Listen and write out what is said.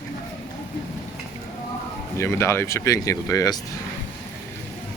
Idziemy dalej, przepięknie tutaj jest.